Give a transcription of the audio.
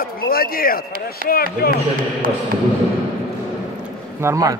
Молодец! Хорошо, Артем! Нормально.